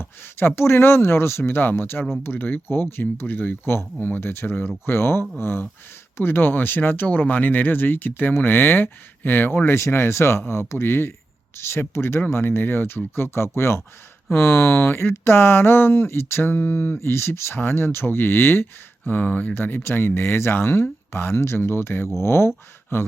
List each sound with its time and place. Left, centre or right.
0.0 s speech: left
19.5 s speech: left